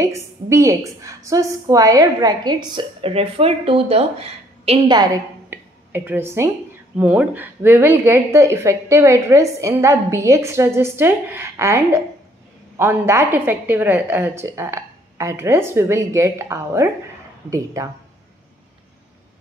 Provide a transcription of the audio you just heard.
BX. So square brackets refer to the indirect addressing mode. We will get the effective address in the BX register, and on that effective address we will get our data.